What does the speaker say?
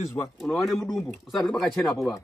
Izwa. Unowane mudumbu. Usarye pakachenapo baba.